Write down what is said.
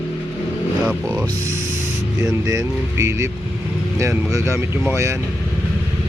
Tapos, yan din, yung Philip. Yan, magagamit yung mga yan.